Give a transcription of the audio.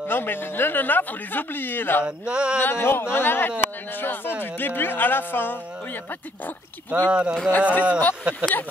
Non mais les nanana, faut les oublier là. Non, Non, on arrête les Une chanson du début à la fin. Oh, il n'y a pas tes poils qui brûlent. Excuse-moi.